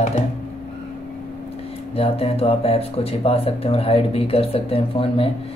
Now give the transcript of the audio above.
जाते हैं तो आप ऐप्स को छिपा सकते हैं और हाइड भी कर सकते हैं फ़ोन में।